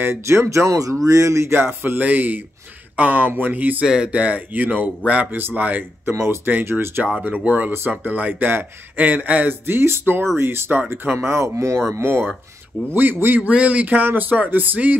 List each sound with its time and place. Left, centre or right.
0.0 s speech: right
1.5 s speech: right
1.8 s speech: right
3.8 s speech: centre
4.1 s speech: right
6.1 s speech: right
7.2 s speech: right
9.5 s speech: right
11.1 s speech: right
12.9 s speech: right
13.5 s speech: right